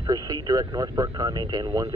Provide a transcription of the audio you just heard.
Proceed direct Northbrook, climb maintain 10.